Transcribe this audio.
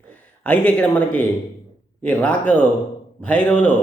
అయితే ఇక్కడ మనకి ఈ రాగ భైరవులో.